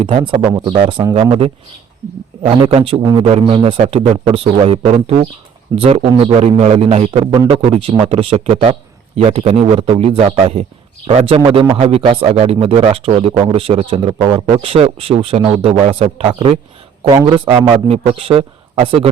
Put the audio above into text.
विधानसभा मतदारसंघामध्ये अनेकांची उमेदवारी मिळण्यासाठी धडपड सुरू आहे, परंतु जर उमेदवारी मिळाली नाही तर बंडखोरीची मात्र शक्यता या ठिकाणी वर्तवली जात आहे. राज्यामध्ये महाविकास आघाडीमध्ये राष्ट्रवादी काँग्रेस शरदचंद्र पवार पक्ष, शिवसेना उद्धव बाळासाहेब ठाकरे, काँग्रेस, आम आदमी पक्ष असे घटक.